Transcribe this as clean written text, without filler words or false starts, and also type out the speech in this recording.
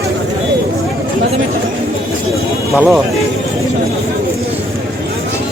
ভালো।